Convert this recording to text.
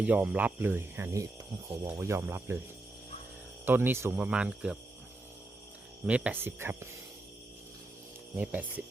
ยอมรับเลย อันนี้ต้องขอบอกว่ายอมรับเลย ต้นนี้สูงประมาณเกือบ1.80 เมตรครับ1.80 เมตร